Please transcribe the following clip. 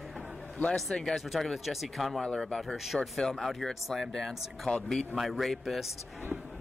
Last thing, guys, we're talking with Jessie Kahnweiler about her short film out here at Slamdance called Meet My Rapist.